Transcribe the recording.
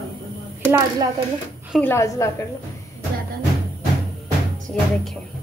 हिला जुला कर लो, हिला जुला कर लो। ये देखें।